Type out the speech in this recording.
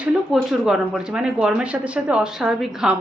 ছিল, প্রচুর গরম পড়েছে, মানে গরমের সাথে সাথে অস্বাভাবিক ঘাম।